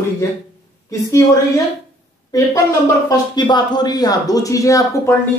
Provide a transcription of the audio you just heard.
रही है, किसकी हो रही है? Paper number first की बात हो रही है। यहां दो चीजें आपको पढ़नी।